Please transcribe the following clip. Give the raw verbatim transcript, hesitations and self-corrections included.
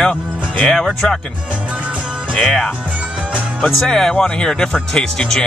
Yeah, we're trucking. Yeah. But say I want to hear a different tasty jam.